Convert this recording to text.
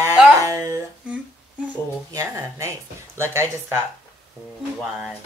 Oh, yeah, nice. Look, I just got one.